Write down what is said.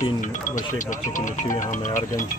3 वर्षीय एक बच्चे की मृत्यु यहाँ मयारगंज।